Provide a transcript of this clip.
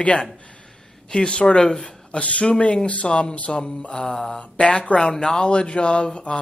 Again, he's sort of assuming some background knowledge of